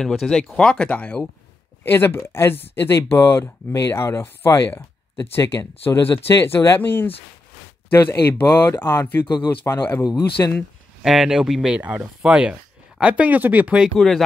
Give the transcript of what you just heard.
Which is a crocodile, is a bird made out of fire. The chicken. So there's a so that means there's a bird on Fuecoco's final evolution, and it'll be made out of fire. I think this would be a pretty cool design.